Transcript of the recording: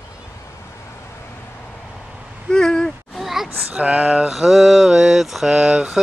סחרחורת, סחרחורת.